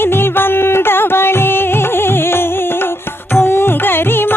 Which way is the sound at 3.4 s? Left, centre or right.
Left.